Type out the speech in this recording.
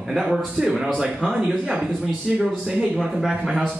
And that works too. And I was like, huh? And he goes, yeah, because when you see a girl, just say, hey, do you want to come back to my house and